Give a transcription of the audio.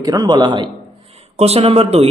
বিকিরণ বলা হয়। Question number 2।